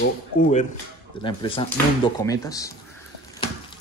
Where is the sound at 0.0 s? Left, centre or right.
Centre.